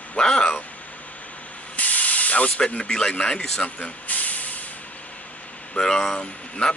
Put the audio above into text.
Wow. I was expecting to be like 90 something. But not.